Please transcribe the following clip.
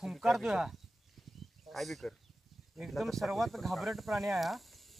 फुंकारतोय हा. काय बी कर. एकदम सर्वात घाबरट प्राणी आहे हा.